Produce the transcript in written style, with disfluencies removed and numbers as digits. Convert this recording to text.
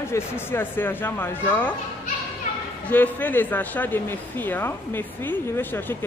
Je suis ici à Sergent Major. J'ai fait les achats de mes filles. Hein. Mes filles, je vais chercher.